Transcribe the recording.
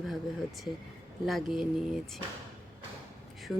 এভাবে হচ্ছে লাগিয়ে নিয়েছি।